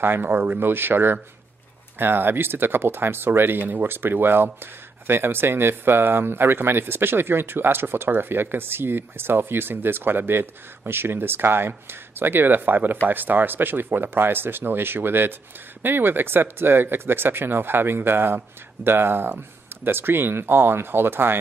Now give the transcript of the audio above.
Time or remote shutter. I've used it a couple times already and it works pretty well. I think I'm saying if I recommend it, especially if you're into astrophotography. I can see myself using this quite a bit when shooting the sky. So I gave it a 5 out of 5 stars, especially for the price. There's no issue with it. Maybe with the exception of having the screen on all the time.